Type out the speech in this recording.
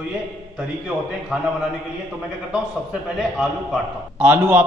तो ये तरीके होते हैं खाना बनाने के लिए। तो मैं क्या करता हूँ, सबसे पहले आलू काटता हूँ। आलू आप।